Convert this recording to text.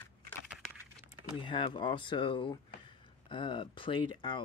We have also played out.